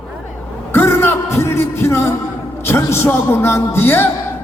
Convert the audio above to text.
그러나 필리핀은 철수하고 난 뒤에.